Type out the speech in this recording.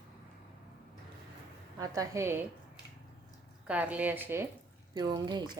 आता हे कारले असे पिळून घ्यायचे.